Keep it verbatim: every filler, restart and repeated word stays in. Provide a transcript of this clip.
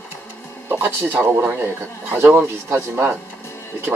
똑같이 작업을 하는 게 아니라 과정은 비슷하지만 이렇게.